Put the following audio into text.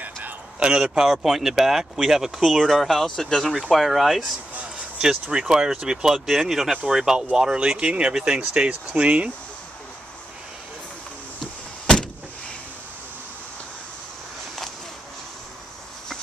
Another power point in the back. We have a cooler at our house that doesn't require ice, just requires to be plugged in. You don't have to worry about water leaking. Everything stays clean.